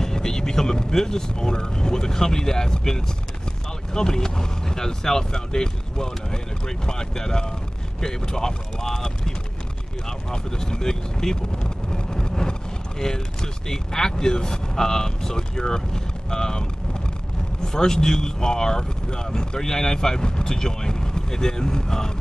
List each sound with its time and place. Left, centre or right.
0.0 s speech: centre
11.9 s vehicle: left
13.0 s speech: centre
17.6 s speech: left